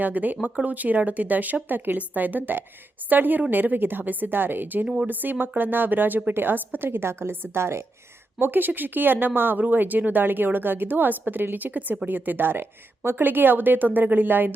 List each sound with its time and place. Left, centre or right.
0.0 s a woman's voice: right
8.4 s speech: right